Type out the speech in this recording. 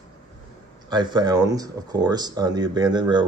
I found, of course, on the abandoned railroad.